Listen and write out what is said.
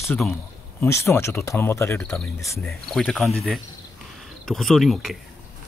温湿度がちょっと保たれるためにですね、こういった感じで、細りゴケ。